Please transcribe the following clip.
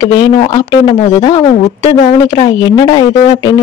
வேணும் அப்படின்னும் போதுதான் அவன் ஒத்து கவனிக்கிறான், என்னடா இது அப்படின்னு.